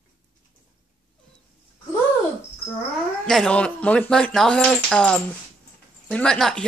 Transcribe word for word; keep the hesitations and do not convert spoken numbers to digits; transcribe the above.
Good girl. Yeah, no, when we first got her, um, we might not.